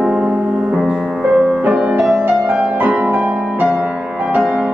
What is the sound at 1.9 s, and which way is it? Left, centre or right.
Music, right.